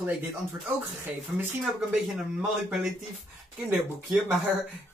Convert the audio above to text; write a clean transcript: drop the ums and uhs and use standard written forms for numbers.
Week dit antwoord ook gegeven. Misschien heb ik een beetje een manipulatief kinderboekje, maar...